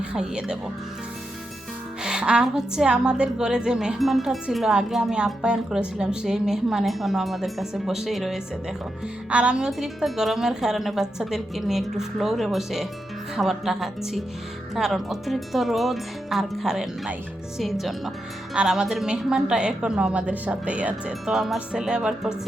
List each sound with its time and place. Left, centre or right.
0.0 s a woman's voice: centre
2.0 s a woman's voice: centre
3.9 s speech: centre
5.1 s a woman's voice: centre
9.3 s a woman's voice: right
9.6 s a woman's voice: centre
18.5 s a woman's voice: centre
21.3 s speech: centre
21.7 s a woman's voice: centre